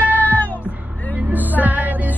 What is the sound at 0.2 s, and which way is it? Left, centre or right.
Music, left.